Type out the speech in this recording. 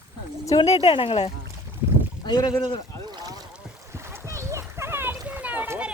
ചൂണ്ടയിട്ടാ ഞങ്ങള്.